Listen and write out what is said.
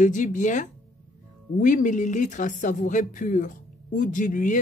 Je dis bien 8 ml à savourer pur ou dilué.